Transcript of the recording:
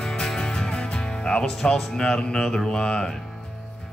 I was tossing out another line.